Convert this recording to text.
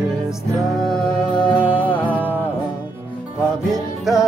Strach. Pamiętaj.